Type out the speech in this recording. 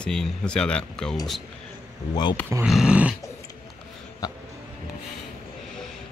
Let's see how that goes. Welp.